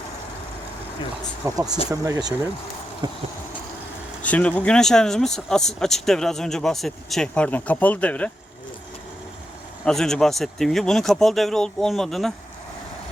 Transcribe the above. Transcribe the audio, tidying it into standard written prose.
Evet. Kapak sistemine geçelim. Şimdi bu güneş enerjimiz açık devre, az önce pardon, kapalı devre. Az önce bahsettiğim gibi bunun kapalı devre olup olmadığını.